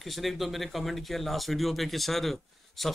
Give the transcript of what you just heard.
किसी ने एक दो मेरे कमेंट किया लास्ट वीडियो पे कि सर।